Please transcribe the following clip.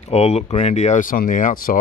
All look grandiose on the outside.